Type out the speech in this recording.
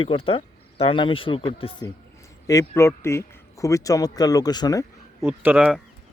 কর্তা, তার নামে শুরু করতেছি। এই প্লটটি খুবই চমৎকার লোকেশনে, উত্তরা।